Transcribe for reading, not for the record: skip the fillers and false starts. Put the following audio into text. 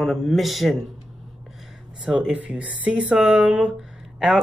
On a mission. So if you see some out